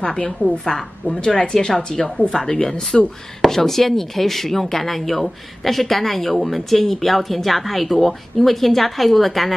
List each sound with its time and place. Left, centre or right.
0.4 s a woman's voice: left
1.2 s speech: centre
3.4 s speech: centre